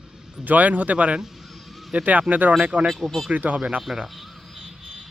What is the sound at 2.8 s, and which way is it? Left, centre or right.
Speech, centre.